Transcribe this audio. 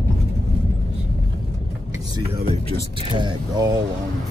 See how they've just tagged all along the